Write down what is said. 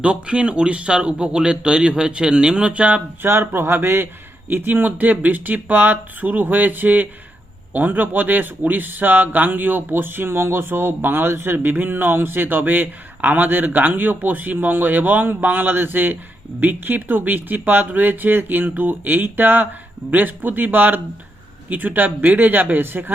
দক্ষিণ উড়িষ্যার উপকূলে তৈরি হয়েছে নিম্নচাপ, যার প্রভাবে ইতিমধ্যে বৃষ্টিপাত শুরু হয়েছে অন্ধ্রপ্রদেশ, উড়িষ্যা, গাঙ্গেয় পশ্চিমবঙ্গ সহ বাংলাদেশের বিভিন্ন অংশে। তবে আমাদের গাঙ্গেয় পশ্চিমবঙ্গ এবং বাংলাদেশে বিক্ষিপ্ত বৃষ্টিপাত রয়েছে, কিন্তু এইটা বৃহস্পতিবার কিছুটা বেড়ে যাবে। সেখানে।